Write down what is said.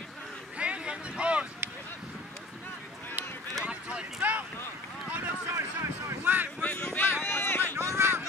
Away, away, away, no around.